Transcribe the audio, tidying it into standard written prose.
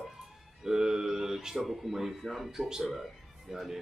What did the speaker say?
Kitap okumayı falan çok severdim. Yani.